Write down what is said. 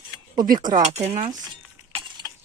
Обікрати нас.